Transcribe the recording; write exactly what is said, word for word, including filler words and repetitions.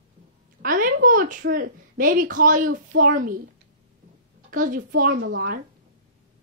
I maybe go tr- maybe call you Farmy, because you farm a lot.